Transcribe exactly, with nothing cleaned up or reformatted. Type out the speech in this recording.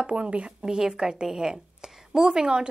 पूर्ण बिहेव करते हैं। Moving on.